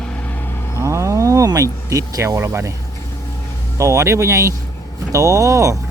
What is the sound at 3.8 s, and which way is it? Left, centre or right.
Speech, right.